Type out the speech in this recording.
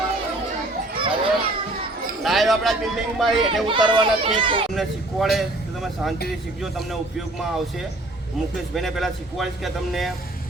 હવે લાઈવ આપણા બિલ્ડિંગમાં હેઠે ઉતારવાના છે, તો તમને શીખવાડે તો તમે શાંતિથી શીખજો, તમને ઉપયોગમાં આવશે. મુકેશભાઈને પહેલાં શીખવાડીશ કે તમને.